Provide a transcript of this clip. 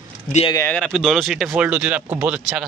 दिया गया है। अगर आपकी दोनों सीटें फोल्ड होती है तो आपको बहुत अच्छा।